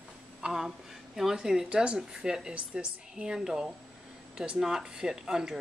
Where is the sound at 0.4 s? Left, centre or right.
Centre.